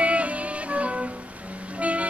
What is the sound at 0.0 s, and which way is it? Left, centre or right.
Music, right.